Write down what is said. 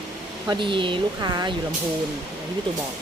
พอดีลูกค้าอยู่ลำพูนอย่างที่พี่ตู่บอก